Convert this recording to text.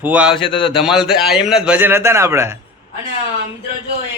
ફુવા આવશે તો ધમાલ આ એમના જ ભજન હતા ને આપણા. અને મિત્રો જો.